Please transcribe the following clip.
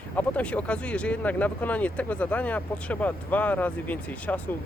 A potem się okazuje, że jednak na wykonanie tego zadania potrzeba dwa razy więcej czasu.